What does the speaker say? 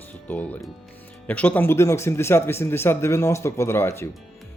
100 доларів. Якщо там будинок 70, 80, 90 квадратів,